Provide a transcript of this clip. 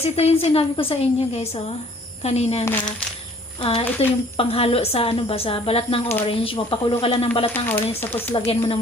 Ito yung sinabi ko sa inyo guys, oh. Kanina na ito yung panghalo sa ano ba, sa balat ng orange. Magpakulo ka lang ng balat ng orange tapos lagyan mo ng